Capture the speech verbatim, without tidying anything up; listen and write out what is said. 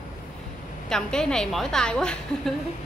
Cầm cái này mỏi tay quá.